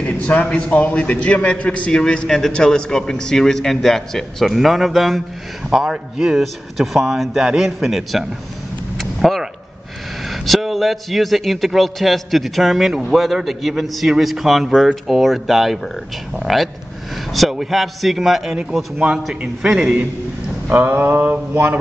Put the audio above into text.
Sum is only the geometric series and the telescoping series, and that's it. So none of them are used to find that infinite sum. All right. So let's use the integral test to determine whether the given series converge or diverge. All right. So we have sigma n equals 1 to infinity of 1 over